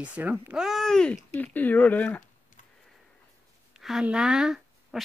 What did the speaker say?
Spiser han. Nei, ikke gjør det. Halla. Hva